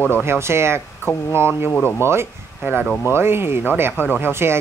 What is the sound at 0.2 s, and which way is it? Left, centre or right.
Speech, right.